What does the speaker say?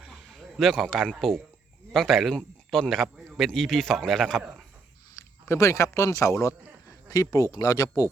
เรื่องของการปลูกตั้งแต่เริ่มต้นนะครับ เป็น EP 2 แล้วนะครับ เพื่อนๆครับต้นเสาวรส ที่ปลูกเราจะปลูก